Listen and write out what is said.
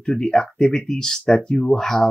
to the activities that you have